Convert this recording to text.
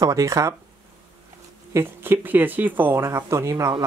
สวัสดีครับ คลิป Hitachi 4นะครับ ตัวนี้เรา